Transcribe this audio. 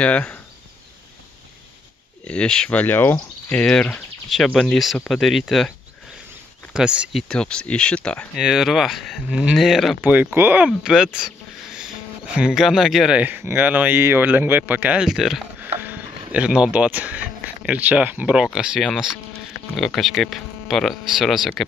Čia išvaliau ir čia bandysiu padaryti, kas įtilps į šitą. Ir va, nėra puiku, bet gana gerai. Galima jį jau lengvai pakelti ir naudot. Ir čia brokas vienas. Gal kažkaip surasiu, kaip.